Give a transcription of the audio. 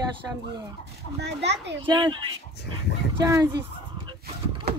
Așa mie. Ba da, Ce-am zis?